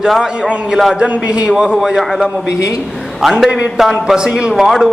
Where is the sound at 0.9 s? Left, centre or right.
Right.